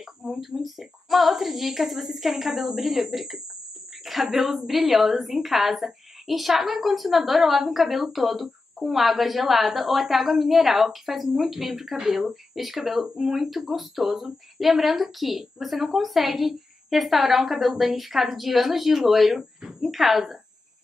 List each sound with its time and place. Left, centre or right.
0.0 s a sound: centre
0.6 s a woman's voice: centre
11.2 s a woman's voice: centre